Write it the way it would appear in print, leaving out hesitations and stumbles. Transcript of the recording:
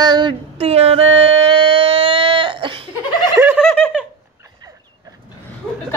കുട്ടിയാണ്.